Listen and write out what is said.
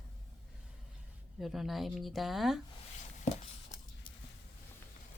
이런 아이입니다.